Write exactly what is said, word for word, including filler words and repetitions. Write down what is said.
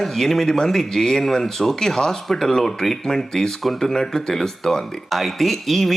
ఎనిమిది మంది JN one సోకి హాస్పిటల్లో ట్రీట్మెంట్ తీసుకుంటున్నట్లు తెలుస్తోంది. అయితే ఈ.